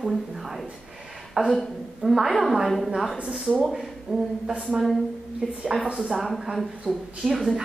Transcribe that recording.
Verbundenheit. Also meiner Meinung nach ist es so, dass man jetzt nicht einfach so sagen kann, so Tiere sind